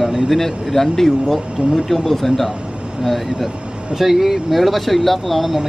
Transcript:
ഇതിന് 2 യൂറോ 99 സെൻറ്റാണ് ഇത്. പക്ഷേ ഈ മേളുവശം ഇല്ലാത്തതാണെന്നുണ്ടെങ്കിൽ.